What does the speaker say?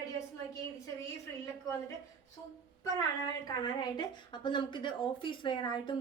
അടിവശം നോക്കിയാൽ ഇത് ചെറിയ ഫ്രില്ലൊക്കെ വന്നിട്ട് സൂപ്പറാണ് കാണാനായിട്ട്. അപ്പോൾ നമുക്കിത് ഓഫീസ് വെയർ ആയിട്ടും.